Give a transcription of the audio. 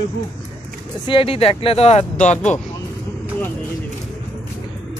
CID দেখলে তো ধরবো।